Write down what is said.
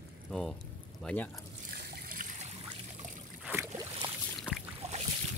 Oh, banyak.